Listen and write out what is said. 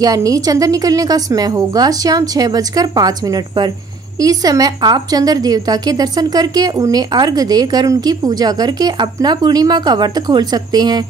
यानी चंद्र निकलने का समय होगा शाम 6:05 पर। इस समय आप चंद्र देवता के दर्शन करके उन्हें अर्घ देकर उनकी पूजा करके अपना पूर्णिमा का व्रत खोल सकते हैं।